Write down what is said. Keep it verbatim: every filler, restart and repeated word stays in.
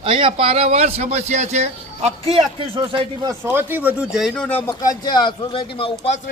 અહીંયા પારાવાર સમસ્યા છે. આખી આખી સોસાયટીમાં સોથી વધુ જૈનોના મકાન છે. આ સોસાયટીમાં ઉપાશ્રય.